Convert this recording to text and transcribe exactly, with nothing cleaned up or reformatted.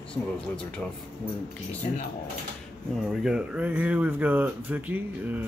Some of those lids are tough. Where can you see? In the hole. All right, we got right here. We've got Vicky. Uh,